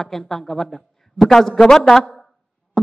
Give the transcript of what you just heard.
Keentaan gabadha, because gabadha.